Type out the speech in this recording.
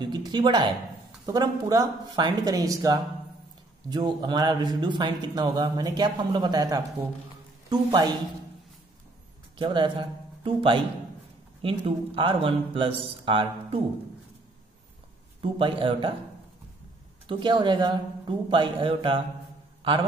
क्योंकि 3 बड़ा है। तो अगर हम पूरा फाइंड करें इसका, जो हमारा रेसिड्यू फाइंड कितना होगा, मैंने क्या फॉर्मूला बताया था आपको, 2 पाई, क्या बताया था, 2 pi into R1 plus R2, 2 pi iota। तो क्या हो जाएगा, 2 पाई आयोटा R1।